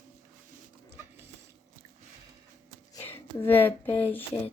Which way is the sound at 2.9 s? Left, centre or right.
Centre.